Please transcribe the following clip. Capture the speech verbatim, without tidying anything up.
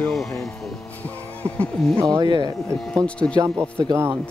Real handful. Oh yeah, it wants to jump off the ground.